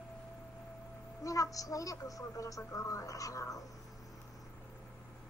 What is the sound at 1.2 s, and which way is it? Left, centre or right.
A woman's voice, left.